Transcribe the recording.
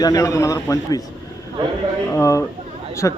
जानेवारी 2025.